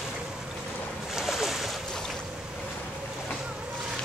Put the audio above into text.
(no speech)